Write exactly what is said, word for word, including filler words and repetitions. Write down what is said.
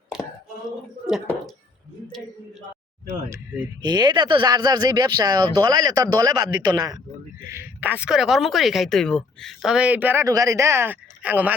এটা তো যার যার যে ব্যবসা, দলাইলে তোর দলে বাদ দিত না, কাজ করে কর্ম করে খাইতে হইব। তবে এই পেড়া ঢুকারি দা আঙ্গ।